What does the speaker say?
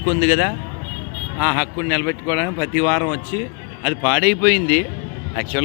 ఉంది కదా, ఆ హక్కుని నిలబెట్టుకోవడానికి ప్రతి వారం వచ్చి అది పాడైపోయింది యాక్చువల్.